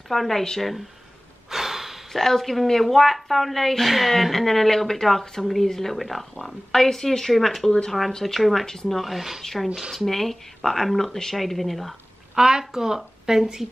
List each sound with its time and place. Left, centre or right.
0.1 s a woman's voice: centre
1.5 s snort: centre
2.2 s a woman's voice: centre
9.0 s a woman's voice: centre
9.4 s speech: centre
9.8 s speech: centre
10.0 s a woman's voice: centre
12.4 s speech: centre